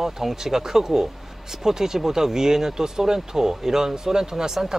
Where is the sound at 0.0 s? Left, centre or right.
Centre.